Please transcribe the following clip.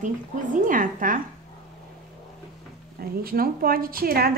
Tem que cozinhar, tá? A gente não pode tirar.